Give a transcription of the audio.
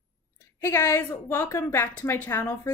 Hey guys, welcome back to my channel. For